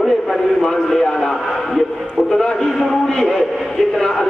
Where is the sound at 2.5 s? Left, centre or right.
Centre.